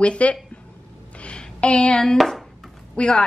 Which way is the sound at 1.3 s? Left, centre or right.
Left.